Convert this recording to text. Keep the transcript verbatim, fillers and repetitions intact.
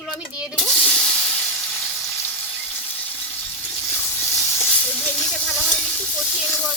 আমি দিয়ে দেবো। এই ভেন্ডিটা ভালোভাবে একটু কষিয়ে নেবো।